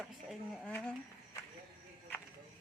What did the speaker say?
Sa inyo ang.